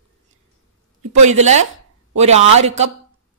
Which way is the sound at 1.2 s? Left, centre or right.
Centre.